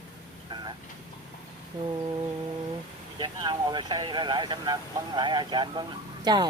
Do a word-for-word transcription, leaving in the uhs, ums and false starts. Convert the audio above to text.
นั่นนะ โอ้ จะเอาเอาไปใช้หลายๆสำนักเบิ่งหลายอาจารย์เบิ่ง จ้า